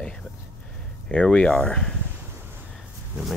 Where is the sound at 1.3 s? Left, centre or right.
Centre.